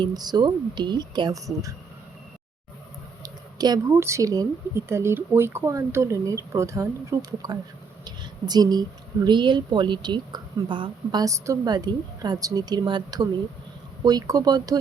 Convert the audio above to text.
Lorenzo di Cavour. Cavour ছিলেন ইতালির ঐক্য আন্দোলনের প্রধান রূপকার, যিনি রিয়েল পলিটিক বা বাস্তববাদী রাজনীতির মাধ্যমে ঐক্যবদ্ধ।